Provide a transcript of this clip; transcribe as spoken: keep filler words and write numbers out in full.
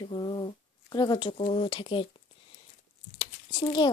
식으로. 그래가지고 되게 신기해.